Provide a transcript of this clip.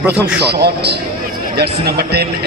প্রথম shot. Jersey number 10।